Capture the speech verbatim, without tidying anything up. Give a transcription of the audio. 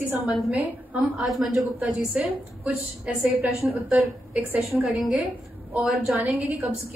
इसी संबंध में हम आज मंजू गुप्ता जी से कुछ ऐसे प्रश्न उत्तर एक सेशन करेंगे और जानेंगे कि कब्ज।